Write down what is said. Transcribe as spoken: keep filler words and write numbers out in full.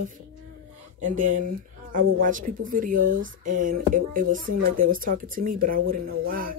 And then I would watch people videos and it, it would seem like they was talking to me, but I wouldn't know why.